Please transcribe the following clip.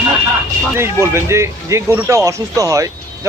জিনিস বলবেন যে যে গরুটা অসুস্থ হয়।